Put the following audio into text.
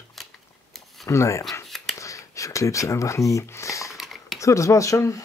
Naja, ich verklebe sie einfach nie. So, das war's schon.